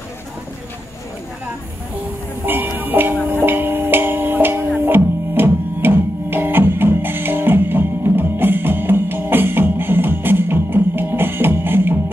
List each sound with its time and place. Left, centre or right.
2.4 s music: right